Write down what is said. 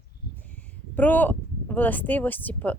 Про властивості.